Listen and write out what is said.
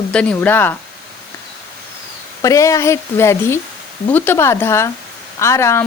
शब्द निवडा. पर्याय आहेत व्याधी, भूतबाधा, आराम.